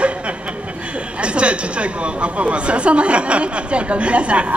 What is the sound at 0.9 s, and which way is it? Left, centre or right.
Speech, right.